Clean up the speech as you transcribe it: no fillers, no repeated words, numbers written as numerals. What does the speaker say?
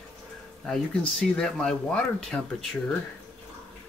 Now you can see that my water temperature